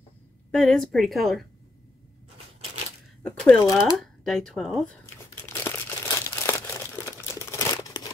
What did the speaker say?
But it is a pretty color. Aquila, day 12.